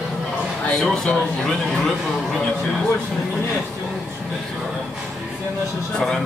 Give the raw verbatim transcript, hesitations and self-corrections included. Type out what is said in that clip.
Все, все, уже, не, уже, уже нет. Чем больше меняешь, тем лучше. Все наши шансы.